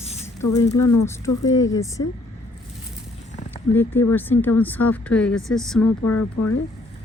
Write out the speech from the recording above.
তবে এগুলো নষ্ট হয়ে গেছে, দেখতেই পাচ্ছেন কেমন সফট হয়ে গেছে স্নো পড়ার পরে।